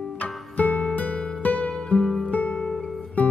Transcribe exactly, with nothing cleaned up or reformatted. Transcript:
(no speech)